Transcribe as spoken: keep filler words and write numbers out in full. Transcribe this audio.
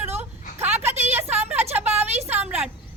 కాకతీయ సామ్రాజ్య భావి సామ్రాట్.